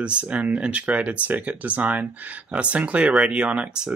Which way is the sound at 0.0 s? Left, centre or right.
Centre.